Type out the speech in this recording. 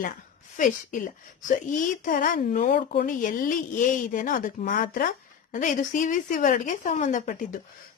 Fish ಇಲ್ಲ. So ಈ ತರ ನೋಡ್ಕೊಂಡು ಎಲ್ಲಿ ಎ ಇದೆನೋ ಅದಕ್ಕೆ ಮಾತ್ರ, ಅಂದ್ರೆ ಇದು CVC ವರ್ಡ್ಗೆ ಸಂಬಂಧಪಟ್ಟಿದ್ದು.